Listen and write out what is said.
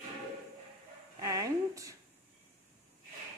and